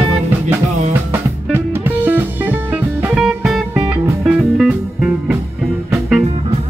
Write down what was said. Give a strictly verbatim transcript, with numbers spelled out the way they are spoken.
Guitar.